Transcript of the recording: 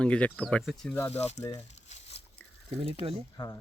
मंगेश जगताप. सचिन जाधव आपले. ते मिलिटरीवाले. हा.